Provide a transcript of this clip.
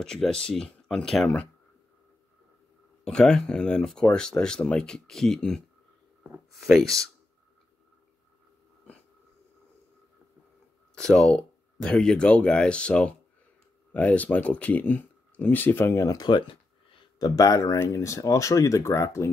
What you guys see on camera. Okay, and then of course there's the Mike Keaton face. So there you go, guys. So that is Michael Keaton. Let me see if I'm going to put the Batarang in this. Well, I'll show you the grappling.